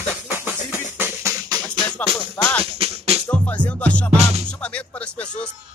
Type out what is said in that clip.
Aqui, inclusive, uma espécie de uma fanfarra, estão fazendo o chamamento para as pessoas.